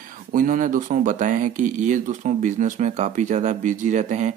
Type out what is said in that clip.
उन्होंने दोस्तों बताया है कि ये दोस्तों बिजनेस में काफ़ी ज़्यादा बिजी रहते हैं।